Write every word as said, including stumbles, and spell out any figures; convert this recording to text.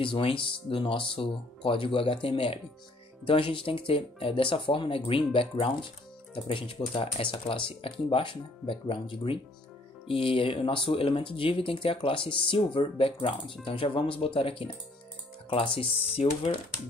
Divisões do nosso código H T M L. Então a gente tem que ter é, dessa forma, né, green background, dá pra gente botar essa classe aqui embaixo, né, background green. E o nosso elemento div tem que ter a classe silver background. Então já vamos botar aqui, né, a classe silver.